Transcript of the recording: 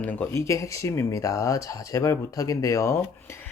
거 이게 핵심입니다. 자, 제발 부탁인데요.